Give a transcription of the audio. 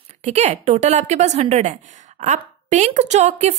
ठीक है, टोटल आपके पास 100 है। आप पिंक चौक के